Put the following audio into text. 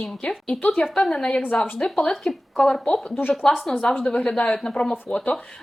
Відтінків. І тут я впевнена, як завжди, палетки ColourPop дуже класно завжди виглядають на промофото.